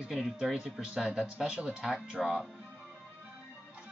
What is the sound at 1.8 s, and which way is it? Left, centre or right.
Speech, centre.